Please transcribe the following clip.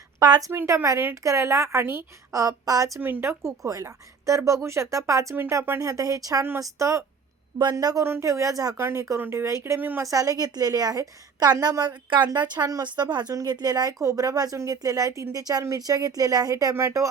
5 मिनटं मॅरिनेट करायला आणि 5 मिनटं कुक व्हायला. तर बघू शकता, 5 मिनटं आपण आता हे छान मस्त बंद करून ठेवूया, झाकण हे करून ठेवूया. इकडे मी मसाले घेतलेले आहेत. कांदा छान मस्त भाजून घेतलेला आहे, खोबरं भाजून घेतलेलं आहे, 3 ते 4 मिरच्या घेतलेल्या आहे, टमॅटो.